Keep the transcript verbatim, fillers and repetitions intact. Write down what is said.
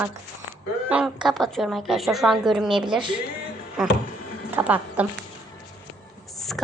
Ben kapatıyorum arkadaşlar. Şu an görünmeyebilir. Heh, kapattım.